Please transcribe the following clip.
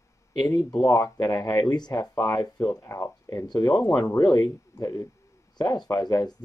any block that I at least have 5 filled out. And so the only one really that it satisfies that is